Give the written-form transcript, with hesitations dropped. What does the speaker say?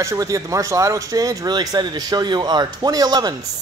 With you at the Marshall Auto Exchange. Really excited to show you our 2011